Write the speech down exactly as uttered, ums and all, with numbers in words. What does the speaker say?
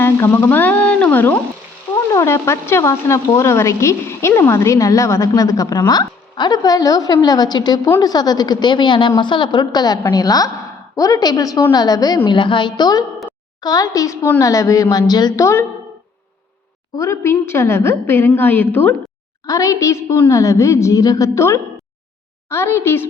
கமகமன்னு வரும். பூண்டோட பச்சை வாசனை போகிற வரைக்கும் இந்த மாதிரி நல்லா வதக்குனதுக்கப்புறமா அடுப்பை லோ ஃப்ளேமில் வச்சுட்டு பூண்டு சாதத்துக்கு தேவையான மசாலா பொருட்கள் ஆட் பண்ணிடலாம். ஒரு டேபிள் ஸ்பூன் அளவு மிளகாய்த்தூள், கால் டீஸ்பூன் அளவு மஞ்சள் தூள், ஒரு பிஞ்ச் அளவு பெருங்காயத்தூள், அரை டீஸ்பூன் அளவு ஜீரகத்தூள், அரை டீஸ்பூன்.